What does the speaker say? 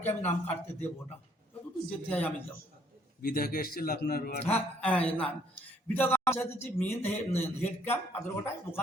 আমি নাম কাটতে দেবো না, যতদূর যেতে হয় আমি যাবো। বিধায়ক এসেছিল আপনার ওয়ার্ডে? হ্যাঁ, না, বিধায়ক সাথে যে main head camp পাথরঘাটায় ওখানে।